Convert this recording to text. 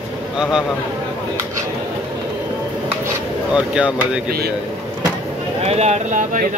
हाँ हाँ हाँ, और क्या मज़े की बिरयानी।